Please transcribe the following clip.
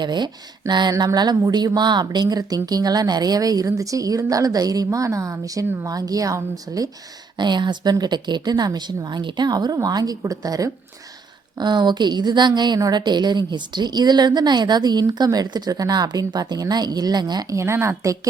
நான் நம்மளால் முடியுமா அப்படிங்கிற திங்கிங்கெல்லாம் நிறையவே இருந்துச்சு. இருந்தாலும் தைரியமாக நான் மிஷின் வாங்கியே ஆகணும்னு சொல்லி என் ஹஸ்பண்ட் கிட்ட கேட்டு நான் மிஷின் வாங்கிட்டேன். அவரும் வாங்கி கொடுத்தாரு. ஓகே, இதுதாங்க என்னோடய டெய்லரிங் ஹிஸ்ட்ரி. இதிலேருந்து நான் ஏதாவது இன்கம் எடுத்துகிட்டு இருக்கேனா அப்படின்னு பார்த்தீங்கன்னா இல்லைங்க. ஏன்னா நான் தைக்க